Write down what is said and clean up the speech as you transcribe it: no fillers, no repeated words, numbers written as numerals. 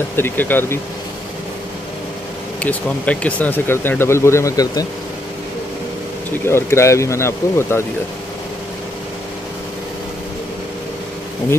तरीक़ेकार भी कि इसको हम पैक किस तरह से करते हैं, डबल बोरे में करते हैं, ठीक है। और किराया भी मैंने आपको बता दिया है। उम्मीद।